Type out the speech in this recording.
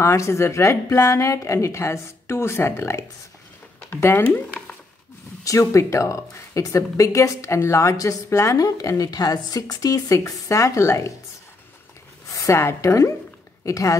Mars is a red planet and it has 2 satellites. Then Jupiter. It's the biggest and largest planet and it has 66 satellites. Saturn. It has